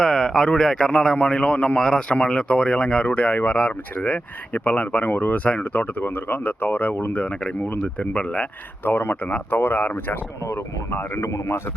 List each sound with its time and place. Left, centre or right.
0.0 s speech: centre
8.8 s speech: left
11.2 s speech: left